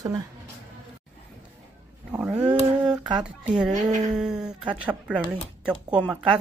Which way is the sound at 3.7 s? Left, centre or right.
Right.